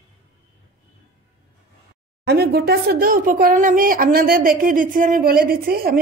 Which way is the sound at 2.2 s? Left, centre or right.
Right.